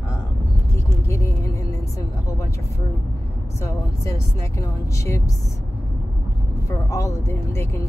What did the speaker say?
He can get in, and then a whole bunch of fruit. So instead of snacking on chips for all of them, they can